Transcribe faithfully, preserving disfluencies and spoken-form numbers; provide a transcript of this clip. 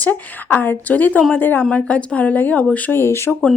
আর যদি তোমাদের আমার কাজ ভালো লাগে, অবশ্যই এসো।